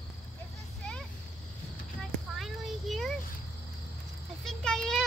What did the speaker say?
Is this it? Am I finally here? I think I